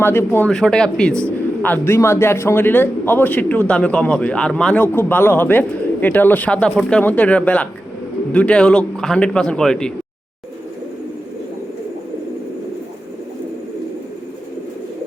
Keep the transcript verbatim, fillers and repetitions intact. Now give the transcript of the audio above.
মাদি পনেরোশো টাকা পিস। আর দুই মাদি একসঙ্গে নিলে অবশ্যই একটু দামে কম হবে, আর মানেও খুব ভালো হবে। এটা হলো সাদা ফটকার মধ্যে, এটা ব্ল্যাক, দুইটাই হলো hundred percent quality.